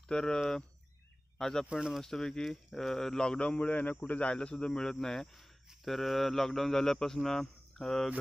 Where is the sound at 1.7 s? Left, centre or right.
Centre.